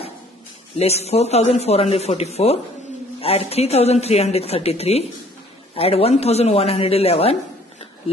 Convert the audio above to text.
Less 4444, add 3333, add 1111.